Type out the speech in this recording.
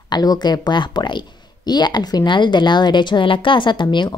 Algo que puedas por ahí. Y al final del lado derecho de la casa también.